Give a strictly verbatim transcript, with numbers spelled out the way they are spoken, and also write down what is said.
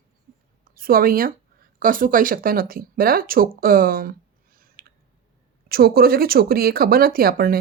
શું આવે અહીંયા? કશું કહી શકતા નથી, બરાબર? છોક છોકરો છે કે છોકરી એ ખબર નથી આપણને.